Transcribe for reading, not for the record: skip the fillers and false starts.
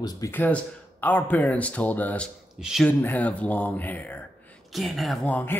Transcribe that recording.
Was because our parents told us you shouldn't have long hair. You can't have long hair.